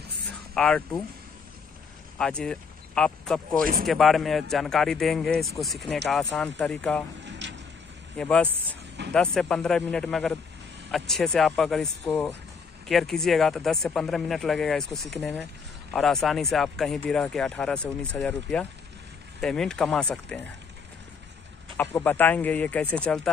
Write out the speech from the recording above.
R2। आज आप सबको इसके बारे में जानकारी देंगे, इसको सीखने का आसान तरीका। ये बस 10 से 15 मिनट में अगर अच्छे से आप अगर इसको केयर कीजिएगा तो 10 से 15 मिनट लगेगा इसको सीखने में, और आसानी से आप कहीं भी रह के 18 से 19 हज़ार रुपया पेमेंट कमा सकते हैं। आपको बताएंगे ये कैसे चलता।